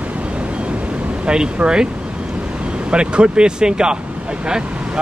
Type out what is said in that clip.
83, but it could be a sinker. Okay.